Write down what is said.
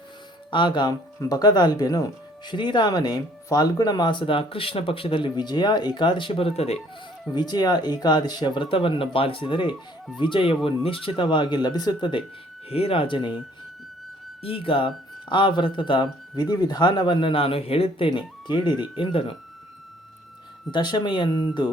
ಆಗ ಬಕದಾಲ್ಭ್ಯನು, ಶ್ರೀರಾಮನೇ, ಫಾಲ್ಗುಣ ಮಾಸದ ಕೃಷ್ಣ ಪಕ್ಷದಲ್ಲಿ ವಿಜಯ ಏಕಾದಶಿ ಬರುತ್ತದೆ. ವಿಜಯ ಏಕಾದಶಿಯ ವ್ರತವನ್ನು ಪಾಲಿಸಿದರೆ ವಿಜಯವು ನಿಶ್ಚಿತವಾಗಿ ಲಭಿಸುತ್ತದೆ. ಹೇ ರಾಜನೇ, ಈಗ ಆ ವ್ರತದ ವಿಧಿವಿಧಾನವನ್ನು ನಾನು ಹೇಳುತ್ತೇನೆ, ಕೇಳಿರಿ ಎಂದನು. ದಶಮಿಯಂದು.